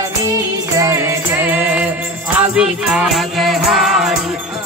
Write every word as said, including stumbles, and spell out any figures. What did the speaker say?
जय जय अविकागहारी।